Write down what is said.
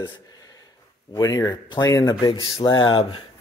When you're planing a big slab,